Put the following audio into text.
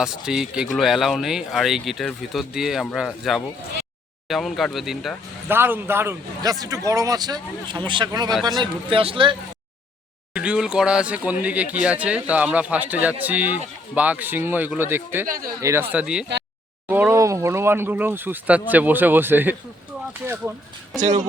Plastic এগুলো allow নেই। আর এই গেটের ভিতর দিয়ে আমরা যাব। কেমন কাটবে দিনটা? দারুণ দারুণ, জাস্ট একটু গরম আছে, সমস্যা কোনো ব্যাপার নেই ঘুরতে আসলে। শিডিউল করা আছে কোন দিকে কি আছে। তা আমরা ফার্স্টে যাচ্ছি বাঘ সিংহ এগুলো দেখতে এই রাস্তা দিয়ে। গরম, হনুমানগুলো সুস্তাচ্ছে বসে বসে।